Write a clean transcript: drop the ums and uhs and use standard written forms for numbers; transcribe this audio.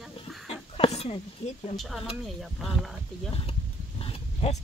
Kaç sene gidiyorum. Anlamıyor yaparlardı ya.